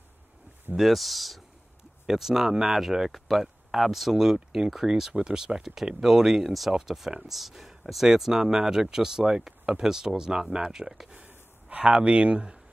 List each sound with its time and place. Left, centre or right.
0.7 s speech: centre; by 12.5 s right